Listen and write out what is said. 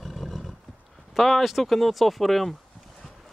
Da, știu că nu ți-o furăm.